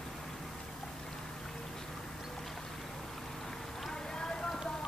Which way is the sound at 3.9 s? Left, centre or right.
Centre.